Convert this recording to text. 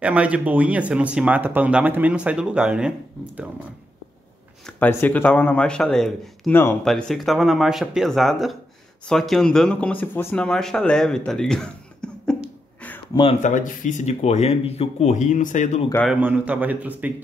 É mais de boinha, você não se mata pra andar, mas também não sai do lugar, né? Então, mano. Parecia que eu tava na marcha leve. Não, parecia que eu tava na marcha pesada, só que andando como se fosse na marcha leve, tá ligado? Mano, tava difícil de correr, que eu corri e não saía do lugar, mano. Eu tava retrospectivo.